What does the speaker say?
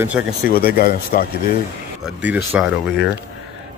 And check and see what they got in stock, you dig? Adidas side over here.